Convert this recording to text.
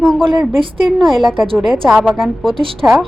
মঙ্গলের বিস্তীর্ণ এলাকা জুড়ে চা বাগান প্রতিষ্ঠা।